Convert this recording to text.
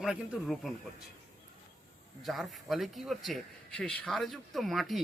আমরা কিন্তু রোপণ করছি, যার ফলে কি হচ্ছে, সেই সারযুক্ত মাটি।